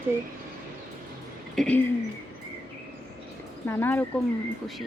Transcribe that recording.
নানা রকম খুশি।